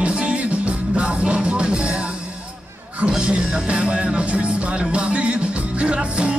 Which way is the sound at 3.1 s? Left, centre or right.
Centre.